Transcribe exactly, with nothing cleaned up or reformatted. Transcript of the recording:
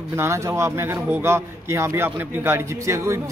बनाना चाहो, आप में अगर होगा कि हाँ भी आपने अपनी गाड़ी जिप्सी, अगर कोई।